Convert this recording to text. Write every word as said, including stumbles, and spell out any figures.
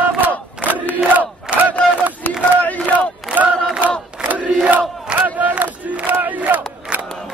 حرية عدالة اجتماعية، كرامة، حرية، عدالة اجتماعية.